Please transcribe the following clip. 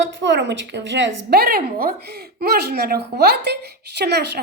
Платформочки вже зберемо, можна рахувати, що наша